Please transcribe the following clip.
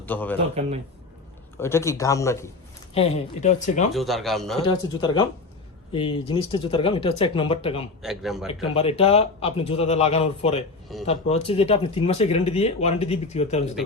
হবে না, দরকার নাই। ওইটা কি গাম নাকি? হ্যাঁ হ্যাঁ, এটা হচ্ছে গাম, জুতার গাম না? এটা হচ্ছে জুতার গাম। এই জিনিসটা জুতার গাম, এটা হচ্ছে এক নম্বরটা গাম। এক নাম্বার। এক নম্বর। এটা আপনি জুতাটা লাগানোর পরে তারপর হচ্ছে যেটা আপনি 3 মাসের গ্যারান্টি দিয়ে ওয়ারেন্টি দিয়ে বিক্রি করতে পারবেন।